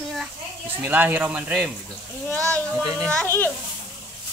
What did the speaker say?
Bismillahirrahmanirrahim gitu. Bismillahirrahmanirrahim.